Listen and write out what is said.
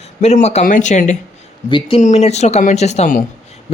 మీరు మాకు కమెంట్ చేయండి, విత్ ఇన్ మినిట్స్లో కమెంట్ చేస్తాము.